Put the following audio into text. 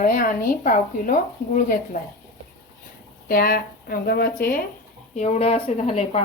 आणि पाव किलो गूळ घेतला आहे. त्या गव्हाचे एवढं असं झालंय. पाव.